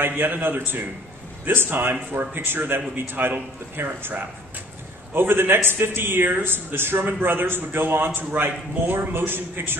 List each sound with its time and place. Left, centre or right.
0.0 s a man's voice: right